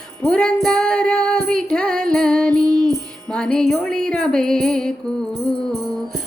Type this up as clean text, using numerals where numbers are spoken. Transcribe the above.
Purandara ವಿಠಲನಿ ಮನೆಯೊಳಿರಬೇಕು.